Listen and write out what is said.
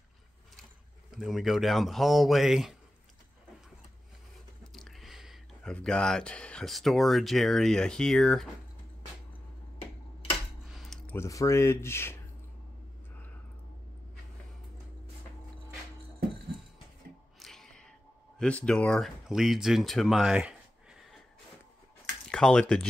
And then we go down the hallway. I've got a storage area here with a fridge. This door leads into my, call it the